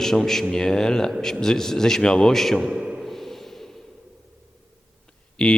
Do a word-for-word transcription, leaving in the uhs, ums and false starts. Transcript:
Śmiele, ze śmiałością. I